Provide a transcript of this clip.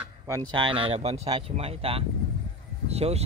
Bonsai này là bonsai số mấy ta? Số.